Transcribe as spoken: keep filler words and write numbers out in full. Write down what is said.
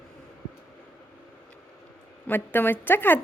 मस्त मस्त खात.